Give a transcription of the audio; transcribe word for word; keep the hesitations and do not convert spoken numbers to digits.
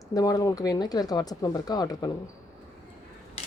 இந்த மாடல் உங்களுக்கு வேணும்னா கீழே இருக்க வாட்ஸ்அப் நம்பருக்கு ஆர்டர் பண்ணுங்கள்.